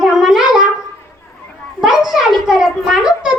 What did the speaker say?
मनाला बलशाली करत माणूस.